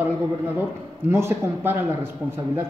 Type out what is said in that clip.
Para el gobernador no se compara la responsabilidad.